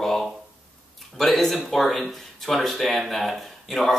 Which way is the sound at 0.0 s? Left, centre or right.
Centre.